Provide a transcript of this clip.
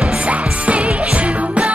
Sexy.